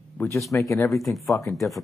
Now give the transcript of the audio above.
We're just making everything fucking difficult.